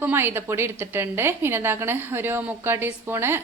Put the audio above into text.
മൈദപ്പൊടി എടുത്തിട്ടുണ്ട്. പിന്നെ ഇതാക്കണ ഒരു 3/4 ടീസ്പൂണ്.